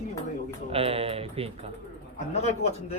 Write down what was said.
오네 여기서. 에, 그니까. 안 나갈 것 같은데.